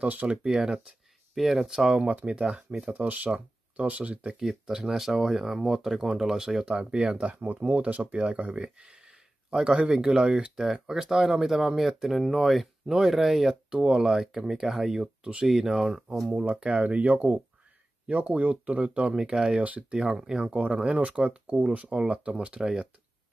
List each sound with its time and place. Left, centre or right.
0.0 s speech: right
0.4 s speech: centre
1.3 s speech: centre
2.0 s speech: right
2.3 s speech: right
2.8 s speech: right
4.7 s speech: centre
6.7 s speech: right
7.3 s speech: right; by 13.6 s centre
13.7 s speech: centre
16.3 s speech: right
19.9 s speech: right
20.4 s speech: right
22.6 s speech: centre